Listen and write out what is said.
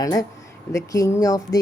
The king of the